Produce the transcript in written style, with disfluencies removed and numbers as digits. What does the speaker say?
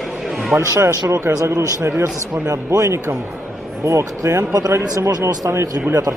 Большая широкая загрузочная дверца с пламяотбойником. Блок ТН по традиции можно установить, регулятор.